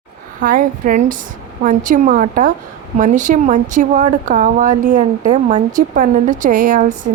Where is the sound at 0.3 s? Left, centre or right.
Right.